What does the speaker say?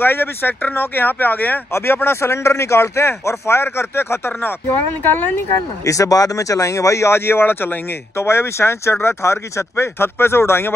Guys अभी sector 9 के यहाँ पे आ गए हैं, अभी अपना सिलेंडर निकालते हैं और फायर करते हैं खतरनाक। ये वाला निकालना है, निकालना इसे बाद में चलाएंगे भाई, आज ये वाला चलाएंगे। तो भाई अभी साइंस चढ़ रहा है थार की छत पे, छत पे से उड़ाएंगे।